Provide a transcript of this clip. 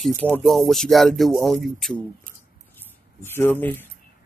Keep on doing what you got to do on YouTube. You feel me?